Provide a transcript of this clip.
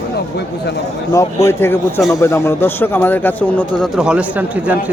90 95। 90 থেকে 95 দাম হলো। দর্শক, আমাদের কাছে উন্নত জাতের হলস্টাইন ফ্রিজিয়ান।